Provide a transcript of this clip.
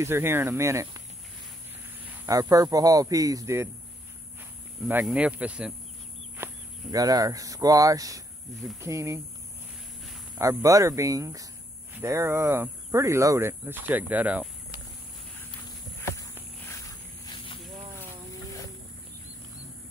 Are here in a minute. Our purple hall peas did magnificent. We got our squash, zucchini, our butter beans. They're pretty loaded. Let's check that out. Wow, man.